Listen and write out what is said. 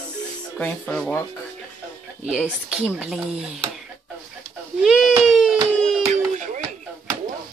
Going for a walk. Yes, Kimberly. Yay!